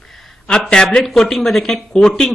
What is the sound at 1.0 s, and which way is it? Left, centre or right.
A man's voice, centre.